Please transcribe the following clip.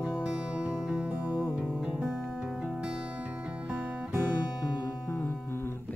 (no speech)